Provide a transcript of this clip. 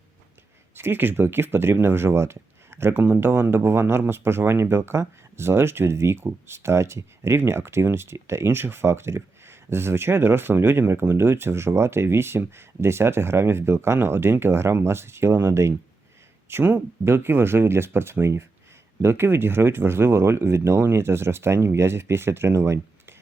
Скільки ж білків потрібно вживати? Рекомендована добова норма споживання білка залежить від віку, статі, рівня активності та інших факторів. Зазвичай дорослим людям рекомендується вживати 0,8 грамів білка на 1 кг маси тіла на день. Чому білки важливі для спортсменів? Білки відіграють важливу роль у відновленні та зростанні м'язів після тренувань.